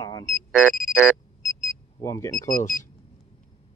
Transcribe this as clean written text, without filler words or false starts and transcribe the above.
On. Well, I'm getting close.